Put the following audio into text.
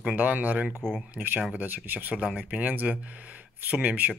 Oglądałem na rynku, nie chciałem wydać jakichś absurdalnych pieniędzy. W sumie mi się